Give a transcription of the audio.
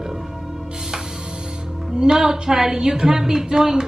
No, Charlie, you can't be doing